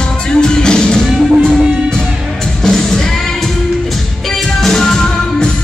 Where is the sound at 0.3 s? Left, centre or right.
Centre.